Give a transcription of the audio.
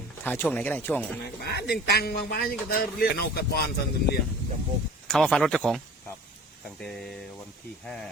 ถ่ายช่วงไหนก็ได้ช่วง บ้านยังตังบางบ้านยังก็เดินเรียกนอกกระปอนสันสำเลียง คำว่าฟันรถเจ้าของ ครับ ตั้งแต่วันที่5